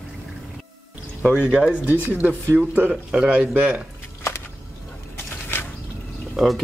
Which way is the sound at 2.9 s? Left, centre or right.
Centre.